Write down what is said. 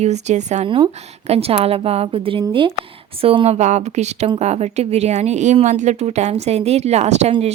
Use చేశాను, కానీ చాలా బాగా కుదిరింది. సో మా బాబుకి ఇష్టం కాబట్టి బిర్యానీ ఈ మంత్లో 2 టైమ్స్ అయింది. Last time.